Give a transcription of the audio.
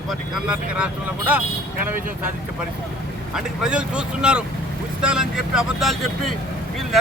Party Karnataka రాష్ట్రంలో కూడా ఘన విజయం సాధించే పరిస్థితి. అంటే ప్రజలు చూస్తున్నారు, ఉచితాలని చెప్పి అబద్ధాలు చెప్పి వీళ్ళు.